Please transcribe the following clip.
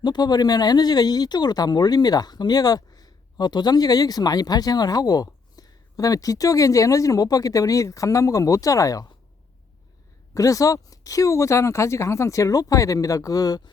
높아버리면 에너지가 이쪽으로 다 몰립니다. 그럼 얘가 도장지가 여기서 많이 발생을 하고, 그 다음에 뒤쪽에 이제 에너지를 못 받기 때문에 이 감나무가 못 자라요. 그래서 키우고자 하는 가지가 항상 제일 높아야 됩니다. 그